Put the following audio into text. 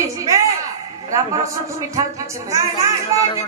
ରାମରସଠୁ ମିଠା କିଛି ନାହିଁ।